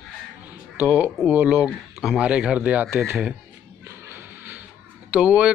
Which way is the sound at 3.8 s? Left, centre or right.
Right.